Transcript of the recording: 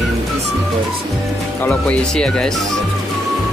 Isi Kalau Koishi ya guys.